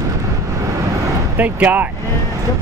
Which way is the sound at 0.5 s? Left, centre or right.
Right.